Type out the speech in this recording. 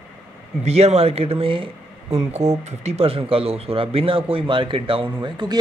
Beer market में उनको 50% का लॉस हो रहा बिना कोई मार्केट डाउन हुए, क्योंकि।